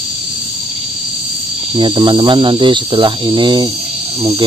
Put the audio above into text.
Ya teman-teman, nanti setelah ini mungkin.